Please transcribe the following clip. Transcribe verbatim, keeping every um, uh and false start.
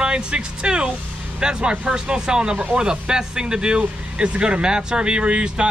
nine six two. That's my personal cell number, or the best thing to do is to go to Matt's R V Reviews dot